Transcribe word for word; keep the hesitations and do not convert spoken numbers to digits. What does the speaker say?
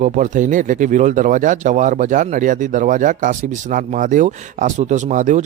પર થઈને, એટલે કે વિરોલ દરવાજા, જવાહર બજાર, નડિયાદી દરવાજા, કાશી વિશ્વનાથ મહાદેવ, આશુતોષ મહાદેવ.